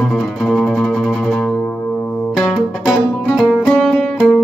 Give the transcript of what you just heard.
(no speech)